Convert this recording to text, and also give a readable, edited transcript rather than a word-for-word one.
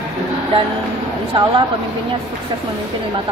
Dan insya Allah pemimpinnya sukses memimpin 5 tahun.